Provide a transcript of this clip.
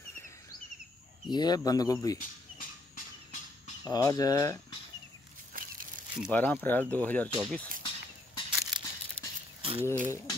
ये है बंद गोभी। आज है 12 अप्रैल 2024। ये।